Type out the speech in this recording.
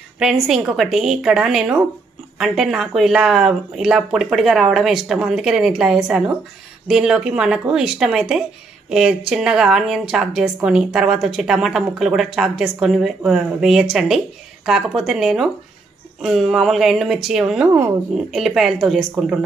Friends, ఇంకొకటి ఇక్కడ నేను అంటే నాకు ఇలా ఇలా పొడి పొడిగా రావడమే ఇష్టం, అందుకే నేను ఇట్లా వేసాను. దీనిలోకి మనకు ఇష్టమైతే చిన్నగా ఆనియన్ చాక్ చేసుకొని తర్వాత వచ్చి టమాటా ముక్కలు కూడా చాక్ చేసుకొని వేయచ్చండి. కాకపోతే నేను మామూలుగా ఎండుమిర్చి ఎల్లిపాయలతో చేసుకుంటున్నాను.